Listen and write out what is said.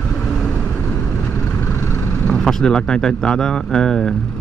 A faixa de lá que tá interditada é.